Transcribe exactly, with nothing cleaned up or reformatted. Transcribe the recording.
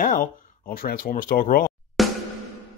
Now on Transformers Talk Raw.